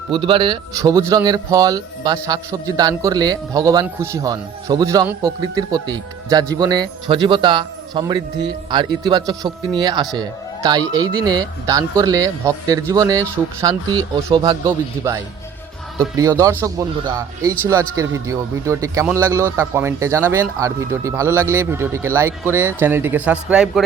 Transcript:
বুধবারে সবুজ রঙের ফল বা শাকসবজি দান করলে ভগবান খুশি হন। সবুজ রং প্রকৃতির প্রতীক, যা জীবনে সজীবতা, সমৃদ্ধি আর ইতিবাচক শক্তি নিয়ে আসে। তাই এই দিনে দান করলে ভক্তের জীবনে সুখ, শান্তি ও সৌভাগ্য বৃদ্ধি পায়। তো প্রিয় দর্শক বন্ধুরা, এই ছিল আজকের ভিডিও। ভিডিওটি কেমন লাগলো তা কমেন্টে জানাবেন, আর ভিডিওটি ভালো লাগলে ভিডিওটিকে লাইক করে চ্যানেলটিকে সাবস্ক্রাইব করে।